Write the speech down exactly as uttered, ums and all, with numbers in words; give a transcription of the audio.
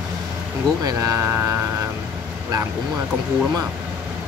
Con guốc này là làm cũng công phu lắm á.